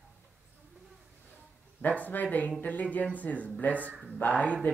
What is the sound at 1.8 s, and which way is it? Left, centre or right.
Speech, left.